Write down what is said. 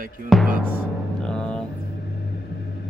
Like universe.